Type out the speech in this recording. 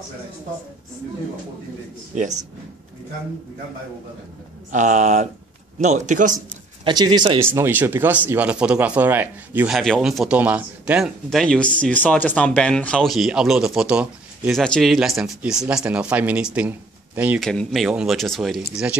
When I stop, you give a 14 days. Yes. We can't buy over. No, because actually this one is no issue because you are the photographer, right? You have your own photo ma. Then you saw just now Ben how he upload the photo. It's actually less than a 5 minutes thing. Then you can make your own virtual tour already. It's actually.